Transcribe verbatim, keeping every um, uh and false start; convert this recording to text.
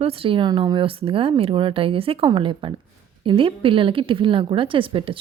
శ్రీరామనవమి వస్తుంది కదా, మీరు కూడా ట్రై చేసి కామెంట్లో చెప్పండి. ఇది పిల్లలకి టిఫిన్లా కూడా చేసి పెట్టచ్చు.